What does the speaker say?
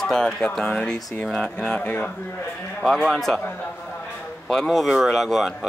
Star Cat and DC him inna here. Wah gwaan, sir? What movie world a gwaan?